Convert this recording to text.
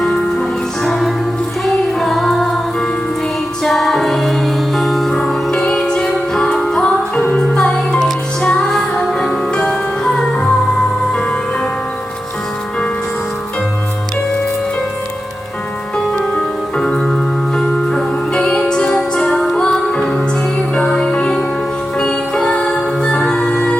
ปล่อยฉันให้รอในใจ พรุ่งนี้จะผ่านพ้นไปไม่ช้ามันก็หาย พรุ่งนี้จะเจอวันที่รอยยิ้มมีความหมาย